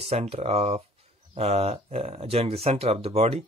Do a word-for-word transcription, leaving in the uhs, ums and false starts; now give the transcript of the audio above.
Center of uh, uh, joining the center of the body.